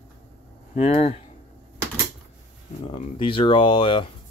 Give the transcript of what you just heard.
Here. These are all